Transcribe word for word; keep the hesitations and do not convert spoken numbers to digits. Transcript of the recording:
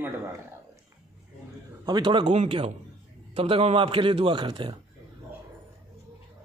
अभी थोड़ा घूम के आओ, तब तक हम आपके लिए दुआ करते हैं।